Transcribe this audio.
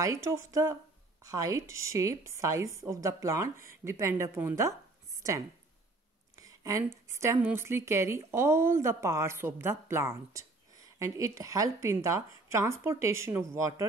Height, shape, size of the plant depend upon the stem. And stem mostly carry all the parts of the plant, and it help in the transportation of water.